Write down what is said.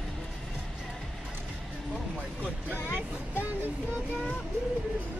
Oh my God, black people.